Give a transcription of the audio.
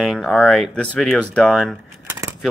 Alright, this video's done. If you